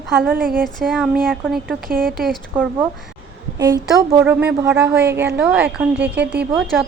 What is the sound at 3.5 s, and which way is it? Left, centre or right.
A woman's voice, centre.